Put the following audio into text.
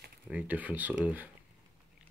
Any different sort of